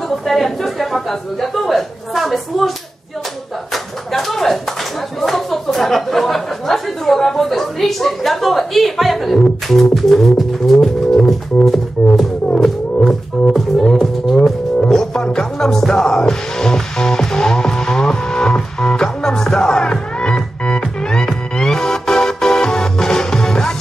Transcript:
Повторяем все, что я показываю. Готовы? Самое сложное сделать вот так. Готовы? Стоп, стоп, стоп. На бедро. На бедро работает. 3, 4. Готовы? И поехали. 오빤 강남스타일. 강남스타일.